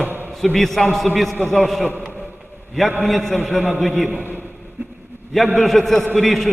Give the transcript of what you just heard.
Собі сам собі сказав, що як мені це вже надоїло, як би вже це скоріше.